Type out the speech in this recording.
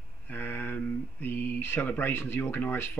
The celebrations he organised